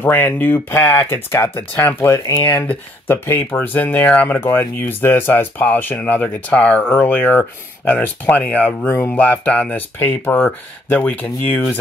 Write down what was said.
Brand new pack. It's got the template and the papers in there. I'm going to go ahead and use this. I was polishing another guitar earlier, and there's plenty of room left on this paper that we can use.